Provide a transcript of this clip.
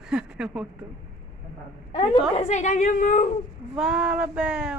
Tem um botão. Eu nunca saí da minha mão. Vala, Bel.